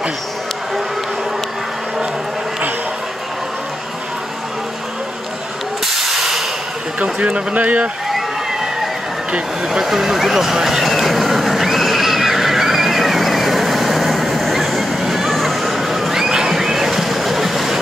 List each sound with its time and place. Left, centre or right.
6.1 s a sound: centre
7.2 s speech: right
9.8 s speech: centre
10.9 s neigh: centre
14.6 s a sound: centre
16.2 s boat: centre